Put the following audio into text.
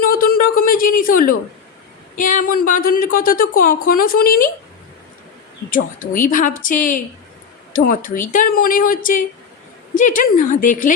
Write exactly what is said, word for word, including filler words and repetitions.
নতুন রকমের জিনিস হলো, এমন বাঁধনের কথা তো কখনো শুনিনি। যতই ভাবছে ততই তার মনে হচ্ছে যে এটা না দেখলে।